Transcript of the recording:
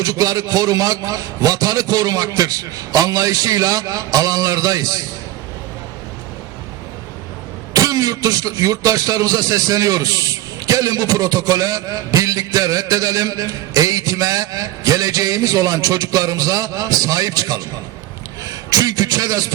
Çocukları korumak, vatanı korumaktır anlayışıyla alanlardayız. Tüm yurttaşlarımıza sesleniyoruz. Gelin bu protokole birlikte reddedelim. Eğitime, geleceğimiz olan çocuklarımıza sahip çıkalım. Çünkü ÇEDES